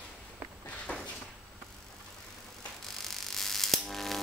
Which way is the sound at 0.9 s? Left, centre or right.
Left.